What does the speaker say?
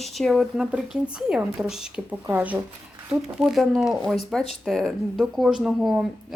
Ще от наприкінці я вам трошечки покажу. Тут подано, ось, бачите, до кожного.